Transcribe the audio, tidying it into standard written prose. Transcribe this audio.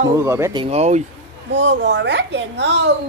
Mưa rồi bé Tiền ơi. Mưa rồi bé Tiền ơi.